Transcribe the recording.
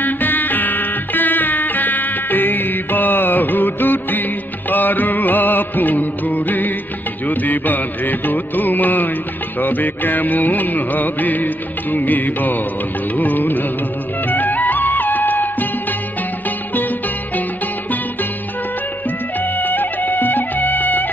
এই বাহু দুটি আরো আপন করে যদি বাঁধে গো তোমায়, তবে কেমন হবে তুমি বলো না।